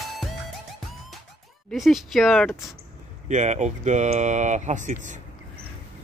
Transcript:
This is church. Yeah, of the Hussites.